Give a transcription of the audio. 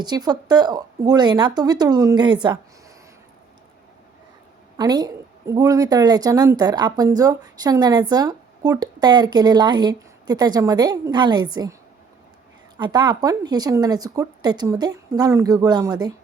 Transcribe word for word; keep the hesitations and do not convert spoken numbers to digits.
फक्त गूळ आहे ना तो वितळून घ्यायचा आणि गूळ वितळल्याच्या नंतर आपण जो शेंगदाण्याचं कूट तयार केलेलं आहे ते त्याच्यामध्ये घालायचे. आता आपण हे शेंगदाण्याचं कूट त्याच्यामध्ये घालून घेऊ गुळामध्ये.